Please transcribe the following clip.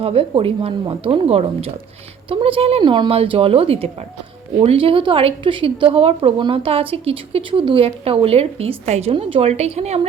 হবে পরিমাণ মতন গরম জল। তোমরা চাইলে নর্মাল জলও দিতে পারো। ওল যেহেতু আরেকটু সিদ্ধ হওয়ার প্রবণতা আছে কিছু কিছু দু একটা ওলের পিস, তাই জন্য জলটা এখানে আমরা